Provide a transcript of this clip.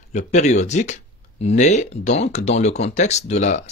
Le périodique naît donc dans le contexte de la